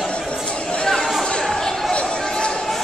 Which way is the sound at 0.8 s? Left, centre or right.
Centre.